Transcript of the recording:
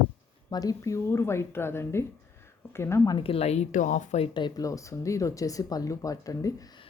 మరీ pure white రాదండి, ఓకేనా? మనకి light off white టైప్లో వస్తుంది. ఇది వచ్చేసి పళ్ళు పార్ట్ అండి.